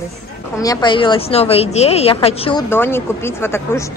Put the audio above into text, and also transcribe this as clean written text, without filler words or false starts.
У меня появилась новая идея. Я хочу Доне купить вот такую штуку.